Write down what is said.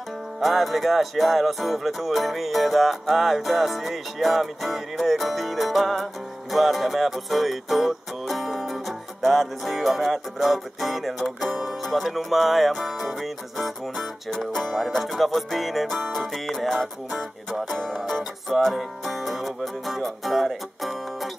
Ai plecat și ai luat sufletul din mine, dar ai uitat să iei și amintirile cu tine, pa. Din partea mea poți să iei tot, tot, tot, dar de ziua mea te vreau pe tine în loc de tot. Și poate nu mai am cuvinte să spun ce rău îmi pare, dar știu că a fost bine cu tine acum. E doar teroare, e soare, nu văd în ziua în care.